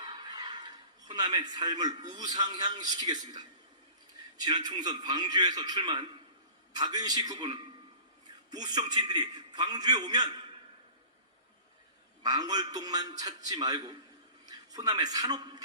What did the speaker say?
호남의 삶을 우상향시키겠습니다. 지난 총선 광주에서 출마한 박은식 후보는 보수 정치인들이 광주에 오면 망월동만 찾지 말고 호남의 산업